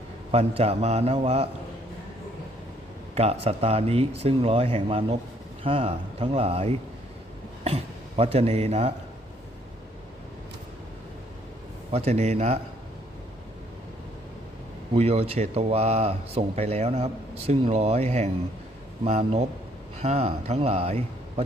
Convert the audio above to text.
ปัญจมานวะ กะสตานิซึ่งร้อยแห่งมานพห้าทั้งหลาย วัจเนนะ วัจเนนะ อุโยเชตวาส่งไปแล้วนะครับ ซึ่งร้อยแห่ง มานพห้าทั้งหลาย